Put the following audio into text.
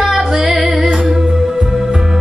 Traveling.